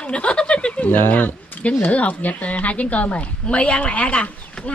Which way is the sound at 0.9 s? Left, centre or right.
Left.